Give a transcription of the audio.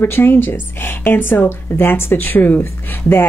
Changes. And so that's the truth, that.